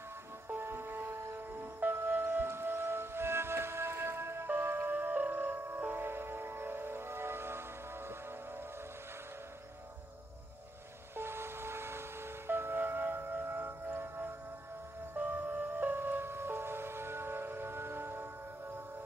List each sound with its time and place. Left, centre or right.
0.5 s music: right
11.1 s music: right
15.2 s music: right